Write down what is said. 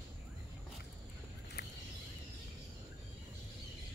(no speech)